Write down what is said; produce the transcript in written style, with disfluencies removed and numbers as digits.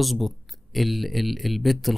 يظبط ال bit.